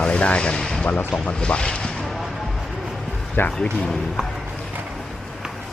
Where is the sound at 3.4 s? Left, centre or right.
Left.